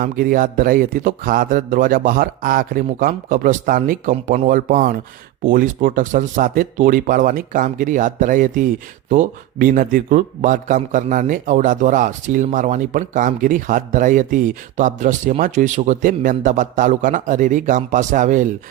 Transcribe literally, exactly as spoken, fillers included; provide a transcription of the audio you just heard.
કામગીરી હાથ ધરાઈ હતી. તો ખાતર દરવાજા બહાર આખરી મુકામ કબ્રસ્તાનની કમ્પાઉન્ડ વોલ પણ પોલીસ પ્રોટેક્શન સાથે તોડી પાડવાની કામગીરી હાથ ધરાઈ હતી. તો બિનઅધિકૃત બાંધકામ કરનારને ઔડા દ્વારા સીલ મારવાની પણ કામગીરી હાથ ધરાઈ હતી. તો આપ દ્રશ્યમાં જોઈ શકો તે મહેમદાબાદ તાલુકાના અરેરી ગામ પાસે આવેલ.